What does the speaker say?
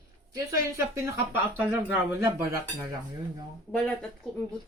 Kaysa yun sa pinakapaa talaga, wala, balat na lang yun, no? Balat at buto.